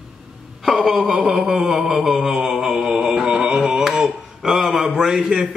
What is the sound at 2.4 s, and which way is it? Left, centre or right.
Mantra, centre.